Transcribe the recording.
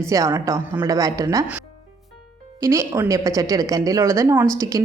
ആവണം കേട്ടോ നമ്മുടെ ബാറ്ററിന്. ഇനി ഉണ്ണിയപ്പച്ചട്ടി എടുക്കാം. എന്റെ കയ്യിലുള്ളത് നോൺ സ്റ്റിക്കിന്റെ.